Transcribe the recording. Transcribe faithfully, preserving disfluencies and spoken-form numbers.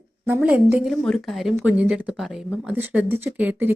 നമ്മൾ എന്തെങ്കിലും ഒരു കാര്യം കുഞ്ഞിന്റെ അടുത്ത് പറയുമ്പം അത് ശ്രദ്ധിച്ച് കേട്ടിരിക്കും.